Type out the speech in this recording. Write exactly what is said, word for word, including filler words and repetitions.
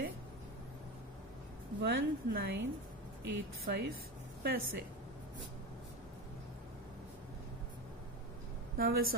One nine eight five paise. Now we'll